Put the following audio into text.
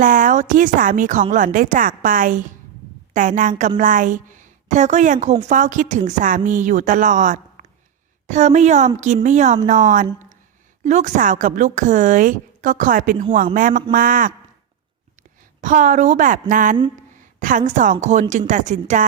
แล้วที่สามีของหล่อนได้จากไป แต่นางกำไลเธอก็ยังคงเฝ้าคิดถึงสามีอยู่ตลอด เธอไม่ยอมกินไม่ยอมนอน ลูกสาวกับลูกเขยก็คอยเป็นห่วงแม่มากๆ พอรู้แบบนั้น ทั้งสองคนจึงตัดสินใจ